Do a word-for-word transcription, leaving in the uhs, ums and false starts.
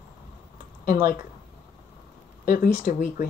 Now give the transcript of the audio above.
In like at least a week we